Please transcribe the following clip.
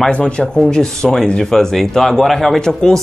Mas não tinha condições de fazer. Então agora realmente eu consigo.